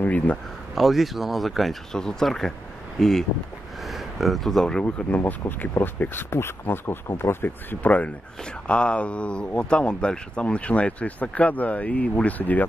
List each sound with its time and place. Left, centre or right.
0.0 s speech: left
0.7 s speech: centre
4.8 s speech: left